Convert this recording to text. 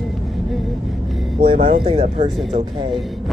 William, I don't think that person's okay.